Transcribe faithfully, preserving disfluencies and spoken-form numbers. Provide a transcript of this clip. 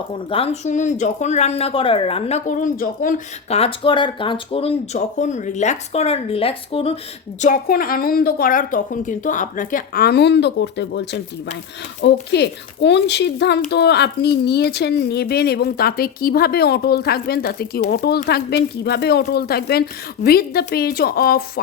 তখন গান শুনুন, যখন রান্না করার রান্না করুন, যখন কাজ করার কাজ করুন, যখন রিল্যাক্স করার রিল্যাক্স করুন, যখন আনন্দ করার তখন কিন্তু আপনাকে আনন্দ করতে বলছেন ডিভাইন। ওকে, কোন সিদ্ধান্ত আপনি নিয়েছেন, নেবেন এবং তাতে কিভাবে অটল থাকবেন, তাতে কি অটল থাকবেন, কিভাবে অটল থাকবেন? With the Page of.